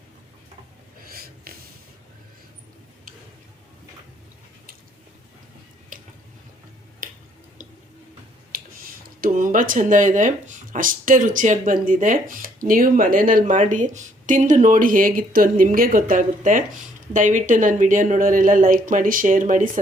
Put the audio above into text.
ತುಂಬ ಚೆಂದ ಇದೆ, ಅಷ್ಟೇ ರುಚಿಯಾಗಿ ಬಂದಿದೆ. ನೀವು ಮನೆಯಲ್ಲಿ ಮಾಡಿ ತಿಂದು ನೋಡಿ ಹೇಗಿತ್ತು ಅಂತ ನಿಮಗೆ ಗೊತ್ತಾಗುತ್ತೆ. ದಯವಿಟ್ಟು ನನ್ನ ವಿಡಿಯೋ ನೋಡೋರೆಲ್ಲ ಲೈಕ್ ಮಾಡಿ, ಶೇರ್ ಮಾಡಿ.